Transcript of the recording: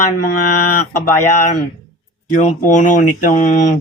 Mga kabayan, yung puno nitong